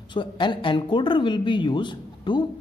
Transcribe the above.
So an encoder will be used to